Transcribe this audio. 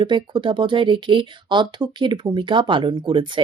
নিরপেক্ষতা বজায় রেখে অধ্যক্ষের ভূমিকা পালন করেছে।